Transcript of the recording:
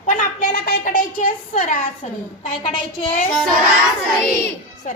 पण आपल्याला काय काढायचे? सरासरी. काय काढायचे? सरासरी.